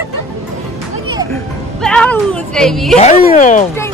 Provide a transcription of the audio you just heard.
Look at those, baby. Bam!